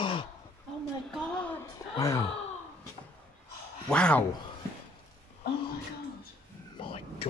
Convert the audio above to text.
Oh my God. Wow. Wow. Oh my God. My God.